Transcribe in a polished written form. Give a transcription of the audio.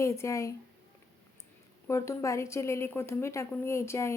घ्यायचे आहे. वरतून बारीक चिरलेली कोथिंबीर टाकून घ्यायची आहे.